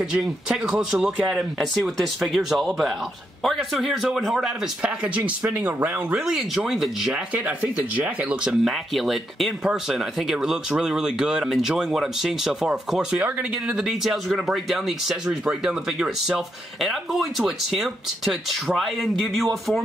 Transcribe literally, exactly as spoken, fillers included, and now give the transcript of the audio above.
Take a closer look at him and see what this figure's all about. Alright guys, so here's Owen Hart out of his packaging, spinning around, really enjoying the jacket. I think the jacket looks immaculate in person. I think it looks really, really good. I'm enjoying what I'm seeing so far. Of course, we are going to get into the details. We're going to break down the accessories, break down the figure itself, and I'm going to attempt to try and give you a formula.